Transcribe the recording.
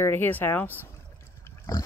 To his house.